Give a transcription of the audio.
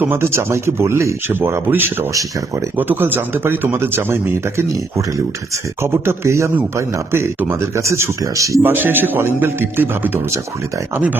তোমাদের জামাইকে বললেই সে বরাবরই সেটা অস্বীকার করে। গতকাল জানতে পারি তোমাদের জামাই মেয়েটাকে নিয়ে হোটেলে উঠেছে। খবরটা পেয়ে আমি উপায় না পেয়ে তোমাদের কাছে ছুটে আসি। বাসে এসে কলিং বেল টিপতেই ভাবি দরজা খুলে দেয়। আমি।